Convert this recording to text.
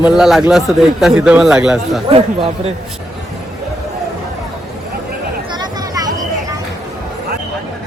मला लागलं असतं तर एक तास इथं पण लागला असता. बापरे. चला चला, लाईनीत.